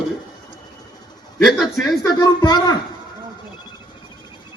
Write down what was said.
एकदा चेंज तर करून पहा ना.